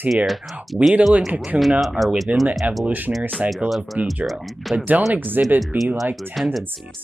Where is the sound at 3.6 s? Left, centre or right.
Right.